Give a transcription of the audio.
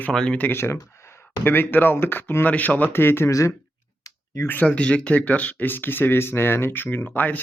Sonra limite geçelim. Bebekleri aldık. Bunlar inşallah TYT'mizi yükseltecek tekrar eski seviyesine yani. Çünkü ayrı.